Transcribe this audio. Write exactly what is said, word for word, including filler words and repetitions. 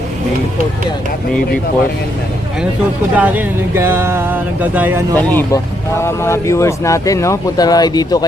Navy Port yan. Navy Port. Ano suot ko dati, nag, uh, nagdadaya ano ako. isang libo. Ah, mga viewers natin, no? Punta na kayo dito kay